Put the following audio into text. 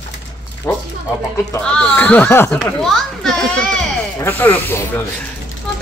어? 아, 바꿨다. 아, 뭐한데? 헷갈렸어. 미안해.